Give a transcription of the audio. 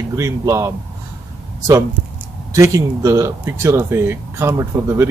Green blob. So I'm taking the picture of a comet for the very